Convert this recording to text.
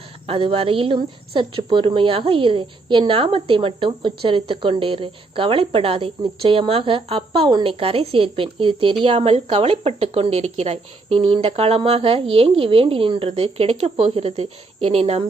அதுவரையிலும் சற்று பொறுமையாக இரு. என் நாமத்தை மட்டும் உச்சரித்துக் கொண்டிரு. கவலைப்படாதே. நிச்சயமாக அப்பா உன்னை கரை சேர்ப்பேன். இது தெரியாமல் கவலைப்பட்டு கொண்டிருக்கிறாய். நீ நீண்ட காலமாக ஏங்கி வேண்டி நின்றது கிடைக்கப் போகிறது. என்னை நம்பி.